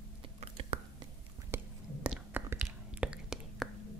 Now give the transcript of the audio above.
Quindi praticamente non capirai ciò che dico.